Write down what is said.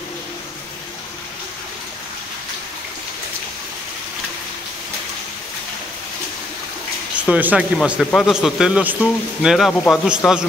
Στο εσάκι είμαστε πάντα, στο τέλος του, νερά από παντού στάζουν.